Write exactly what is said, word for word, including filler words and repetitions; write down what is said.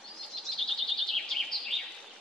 (no speech)